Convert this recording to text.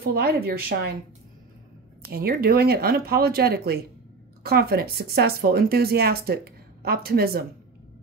Light of your shine. And you're doing it unapologetically. Confident, successful, enthusiastic, optimism.